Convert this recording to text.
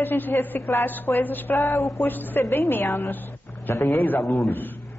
A gente reciclar as coisas para o custo ser bem menos. Já tem ex-alunos.